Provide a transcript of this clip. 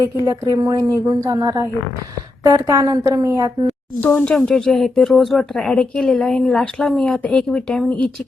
देखील या क्रीममुळे निघून जाणार आहेत. तर त्यानंतर मी यात 2 चमचे जे आहे ते rose water add केलेलं आहे आणि लास्टला मी यात एक व्हिटॅमिन ईची.